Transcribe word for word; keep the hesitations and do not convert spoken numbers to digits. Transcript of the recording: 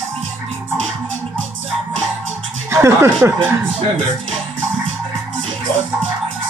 Stand there.